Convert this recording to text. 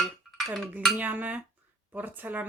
Ten gliniany, porcelanowy.